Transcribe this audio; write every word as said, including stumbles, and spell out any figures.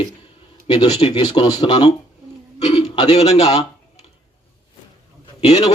మీ దృష్టికి తీసుకొని వస్తున్నాను. అదేవిధంగా ఏనుగు.